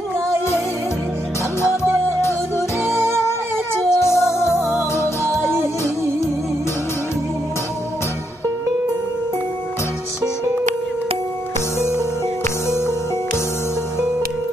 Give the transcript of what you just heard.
界，耽误著阮的将来。谢谢。